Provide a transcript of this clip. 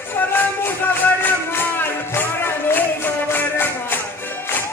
Paramusa per mare, paramusa per mare.